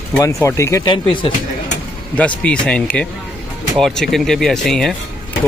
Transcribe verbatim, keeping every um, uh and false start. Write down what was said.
One forty के ten pieces, दस piece हैं इनके। और चिकन के भी ऐसे ही हैं। तो।